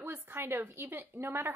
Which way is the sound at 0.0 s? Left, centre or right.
Right.